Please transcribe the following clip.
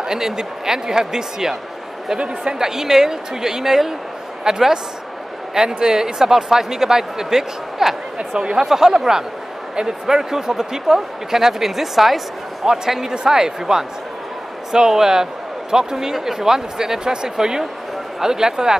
And in the end you have this here. There will be sent an email to your email address, and it's about 5 megabyte big. Yeah, and so you have a hologram. And it's very cool for the people. You can have it in this size or 10 meters high if you want. So talk to me if you want, if it's interesting for you. I'll be glad for that.